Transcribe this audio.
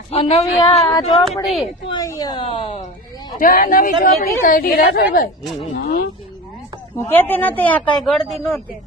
આ નવી આ ચોપડી, જો આ નવી ચોપડી કાઢી રાઠોડભાઈ. હું કેતી નથી, આ કઈ ગળદી નહોતી.